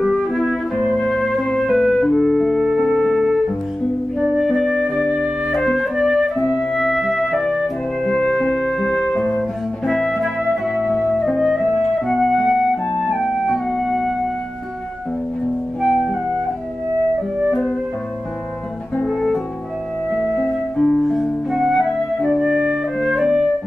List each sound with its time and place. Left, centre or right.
0.0 s music: centre
4.2 s flute: centre
9.1 s music: centre
9.8 s music: centre
17.5 s music: centre
19.0 s music: centre